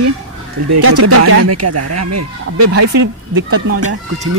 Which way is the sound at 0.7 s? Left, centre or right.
Right.